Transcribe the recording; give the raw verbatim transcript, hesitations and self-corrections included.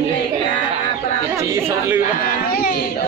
ជីសូត្រលឺ។